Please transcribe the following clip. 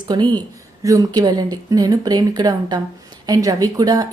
తీసుకొని రూమ్కి వెళ్ళండి, నేను ప్రేమ్ ఇక్కడ ఉంటాం. అండ్ రవి కూడా.